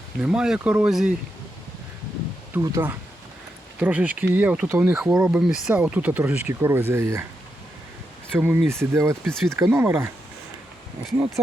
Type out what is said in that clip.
Немає корозії. Тут трошечки є, отут у них хвороби місця, отут трошечки корозія є. В цьому місці, де от підсвітка номера. Ось, ну, це.